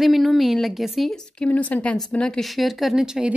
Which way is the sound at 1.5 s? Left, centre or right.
Left.